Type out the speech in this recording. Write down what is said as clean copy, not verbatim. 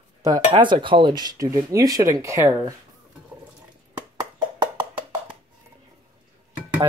But as a college student, you shouldn't care. I